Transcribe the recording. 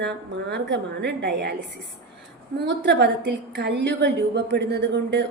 മാർഗമാണ് ഡയാലിസിസ്. മൂത്രപഥത്തിൽ കല്ലുകൾ രൂപപ്പെടുന്നത് കൊണ്ട്